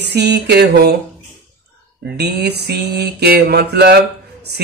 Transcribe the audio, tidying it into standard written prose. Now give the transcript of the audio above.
सी के हो, DCK मतलब।